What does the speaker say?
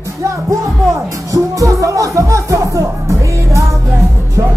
Yeah, boy, boy. Freedom, yeah.